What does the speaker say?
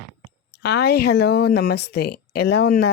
Hi, hello, నమస్తే. ఎలా ఉన్నారు?